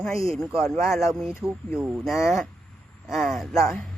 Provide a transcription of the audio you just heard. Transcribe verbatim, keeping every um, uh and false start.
ให้เห็นก่อนว่าเรามีทุกข์อยู่นะ อ่าเรา